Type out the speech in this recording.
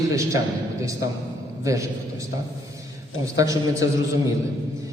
Хрещений, бо десь там вижив хтось, так? Ось так, щоб ми це зрозуміли.